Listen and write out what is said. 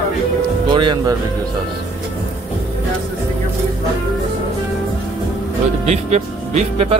Korean barbecue sauce. Beef pepper.